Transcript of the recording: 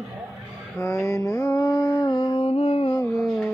আয়না।